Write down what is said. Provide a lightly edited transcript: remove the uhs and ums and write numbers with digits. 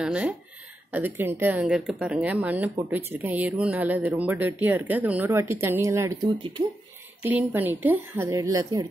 நான் அதுக்குன்ட்டு அங்கே இருக்க பாருங்கள், மண்ணை போட்டு வச்சுருக்கேன். எருவுனால அது ரொம்ப டர்ட்டியாக இருக்குது. அது இன்னொரு வாட்டி தண்ணியெல்லாம் எடுத்து ஊற்றிட்டு க்ளீன் பண்ணிவிட்டு அது எல்லாத்தையும் எடுத்து.